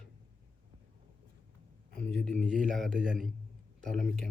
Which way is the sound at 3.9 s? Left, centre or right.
Centre.